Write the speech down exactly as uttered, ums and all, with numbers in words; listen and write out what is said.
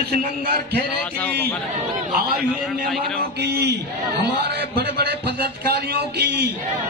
इस नंगर खेरे की, आए हुए मेहमानों की, हमारे बड़े बड़े पदाधिकारियों की।